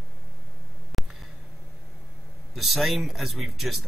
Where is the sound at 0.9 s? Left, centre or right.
Centre.